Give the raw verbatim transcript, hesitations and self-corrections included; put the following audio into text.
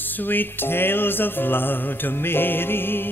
Sweet tales of love to Mary.